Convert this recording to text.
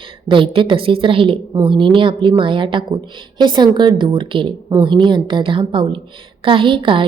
दैत्य तसेच राहिले. मोहिनीने आपली माया टाकून हे संकट दूर केले. मोहिनी अंतर्धान पावली. काही काळ.